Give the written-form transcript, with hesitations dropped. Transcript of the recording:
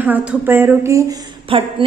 हाथों पैरों की फटने।